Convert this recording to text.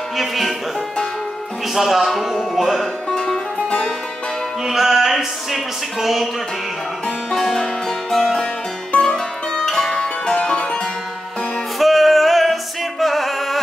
E a vida, cruzada à tua, nem sempre se contradiz. Fazer